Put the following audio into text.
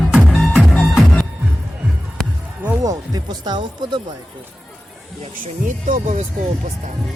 Воу-воу, ти поставив вподобайку? Якщо ні, то обов'язково постав.